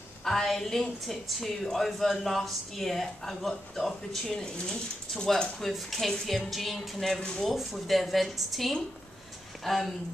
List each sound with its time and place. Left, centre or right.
0.2 s a woman's voice: centre
5.6 s a woman's voice: centre
7.2 s speech: centre
7.4 s a woman's voice: centre